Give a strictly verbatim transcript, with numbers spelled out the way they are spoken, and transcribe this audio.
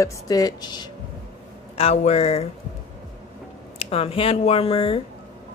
Stitch our um, hand warmer.